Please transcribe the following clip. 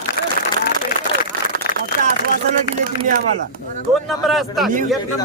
फक्त आश्वासनं दिले तुम्ही आम्हाला. दोन नंबर असतात, एक नंबर.